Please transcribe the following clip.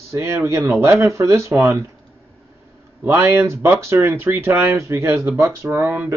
And we get an 11 for this one. Lions, Bucks are in 3 times because the Bucks were owned